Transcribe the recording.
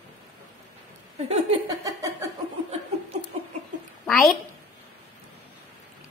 Pahit.